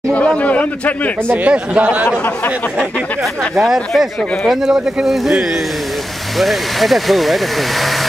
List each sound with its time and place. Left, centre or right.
0.1 s speech: left
1.3 s a man's voice: right
2.0 s speech: left
3.5 s speech: centre